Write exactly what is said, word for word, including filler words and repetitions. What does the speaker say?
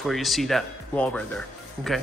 Where you see that wall right there, okay?